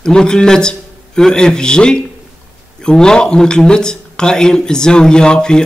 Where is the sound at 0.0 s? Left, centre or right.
Centre.